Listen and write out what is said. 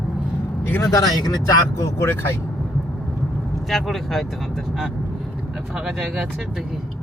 এখানে দাঁড়া, এখানে চা করে খাই। চা করে খাই তোমাদের। হ্যাঁ, ফাঁকা জায়গা আছে দেখি।